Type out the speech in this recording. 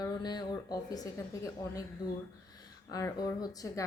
কারণে ওর অফিস এখান থেকে অনেক দূর, আর ওর হচ্ছে।